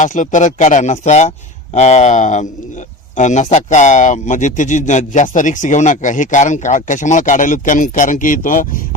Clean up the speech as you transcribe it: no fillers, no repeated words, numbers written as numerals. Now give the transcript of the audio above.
असलं तरच काढा, नसता का म्हणजे त्याची जास्त रिक्स घेऊ नका. हे कारण कशामुळे काढायला? कारण की तो.